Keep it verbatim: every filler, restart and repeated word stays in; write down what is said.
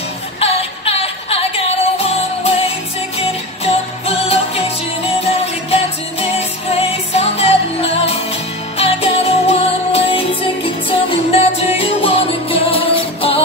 I, I, I got a one-way ticket, got the location, and how we got to this place, I'll never know. I got a one-way ticket, tell me now, do you wanna go?